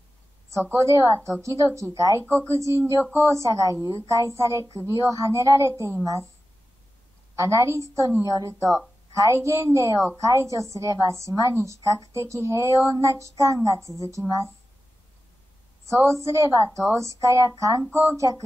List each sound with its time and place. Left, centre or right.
0.7 s speech: right
2.2 s speech: right
7.3 s speech: right
15.8 s speech: right